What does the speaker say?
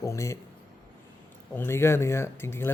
องค์นี้ก็เนื้อจริงๆแล้ว